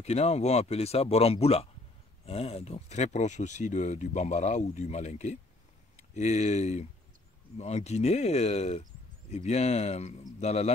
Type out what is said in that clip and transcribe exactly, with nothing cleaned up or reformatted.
Burkina vont appeler ça Borombula, hein, donc très proche aussi de, du Bambara ou du Malinké. Et en Guinée, euh, eh bien, dans la langue